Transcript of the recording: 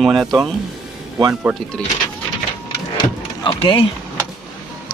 Muna tong 143. Okay.